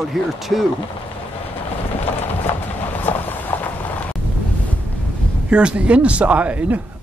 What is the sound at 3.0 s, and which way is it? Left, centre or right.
Clip-clop, left.